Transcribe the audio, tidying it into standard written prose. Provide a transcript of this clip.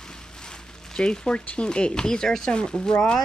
J14A. These are some raw